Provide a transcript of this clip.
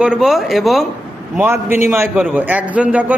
করব এবং মত বিনিময় করব। একজন যখন